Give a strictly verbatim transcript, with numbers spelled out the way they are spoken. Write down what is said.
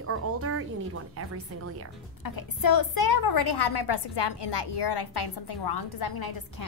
Or older, you need one every single year. Okay, so say I've already had my breast exam in that year and I find something wrong. Does that mean I just can't